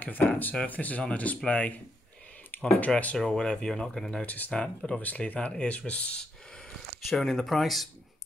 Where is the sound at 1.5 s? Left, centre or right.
Left.